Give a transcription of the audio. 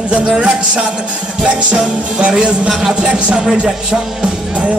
The direction, affection, but here's my objection, rejection.